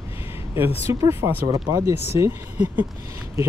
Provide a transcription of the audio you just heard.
É super fácil. Agora pra descer já.